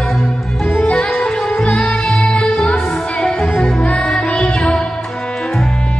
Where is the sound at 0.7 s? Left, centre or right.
Left.